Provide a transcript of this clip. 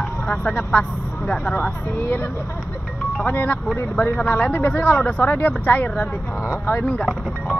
Rasanya pas, nggak terlalu asin. Pokoknya enak, gurih dibanding sama yang lain tuh biasanya kalau udah sore dia bercair nanti. Kalau ini enggak.